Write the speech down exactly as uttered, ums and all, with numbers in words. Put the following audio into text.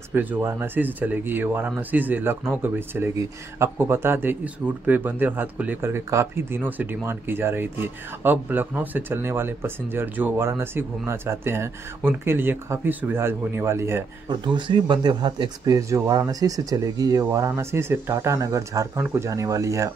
Express जो वाराणसी से चलेगी, ये वाराणसी से लखनऊ के बीच चलेगी। आपको बता दें, इस रूट पे वंदे भारत को लेकर के काफ़ी दिनों से डिमांड की जा रही थी। अब लखनऊ से चलने वाले पैसेंजर जो वाराणसी घूमना चाहते हैं उनके लिए काफ़ी सुविधा होने वाली है। और दूसरी वंदे भारत एक्सप्रेस जो वाराणसी से चलेगी, ये वाराणसी से टाटा नगर झारखंड को जाने वाली है।